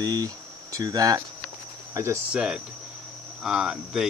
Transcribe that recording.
To that, I just said they